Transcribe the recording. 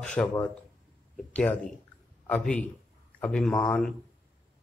अपशब्द इत्यादि। अभि अभिमान।